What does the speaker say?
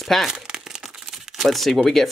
Pack. Let's see what we get.